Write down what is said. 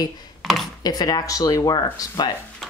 If it actually works, but.